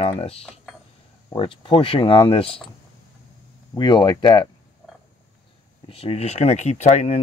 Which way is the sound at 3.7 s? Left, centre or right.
Centre.